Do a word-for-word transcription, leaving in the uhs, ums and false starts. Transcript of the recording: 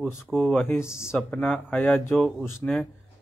उसको वही सपना आया जो उसने।